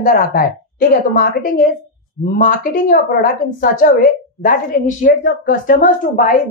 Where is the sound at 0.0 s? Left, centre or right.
Left.